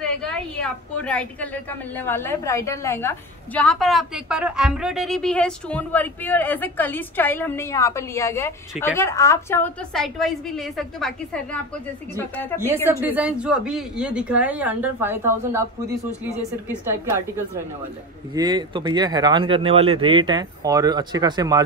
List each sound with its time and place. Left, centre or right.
0.0 s a woman's voice: centre
12.5 s speech: centre
18.3 s speech: centre